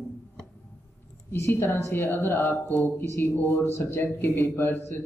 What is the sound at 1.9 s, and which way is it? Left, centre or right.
A man's voice, left.